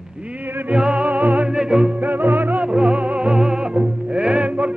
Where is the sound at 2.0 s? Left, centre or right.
Right.